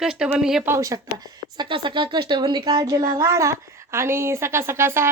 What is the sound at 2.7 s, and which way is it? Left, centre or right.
A woman's voice, right.